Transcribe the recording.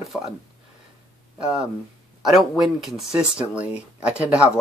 Of fun. I don't win consistently. I tend to have